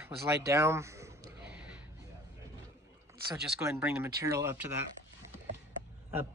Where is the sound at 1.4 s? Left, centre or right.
Centre.